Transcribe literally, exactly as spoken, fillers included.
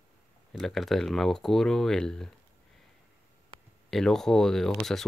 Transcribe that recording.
La carta del mago oscuro, el, el ojo de ojos azules.